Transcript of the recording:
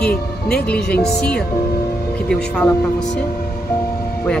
Que negligencia o que Deus fala para você? Foi.